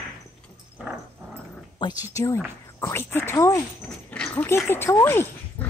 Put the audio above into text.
What you doing? Go get the toy. Go get the toy.